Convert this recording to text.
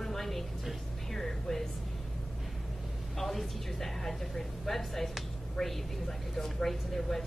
One of my main concerns as a parent was all these teachers that had different websites, which was great because I could go right to their website.